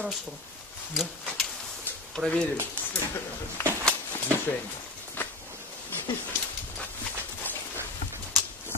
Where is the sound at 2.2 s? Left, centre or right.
Right.